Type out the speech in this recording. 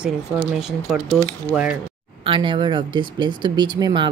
Information for those who are unaware of this place. तो बीच में माँ।